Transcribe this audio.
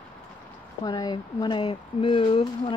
When I move, when